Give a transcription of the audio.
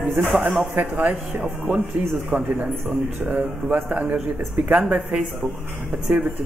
Wir sind vor allem auch fettreich aufgrund dieses Kontinents und du warst da engagiert. Es begann bei Facebook. Erzähl bitte.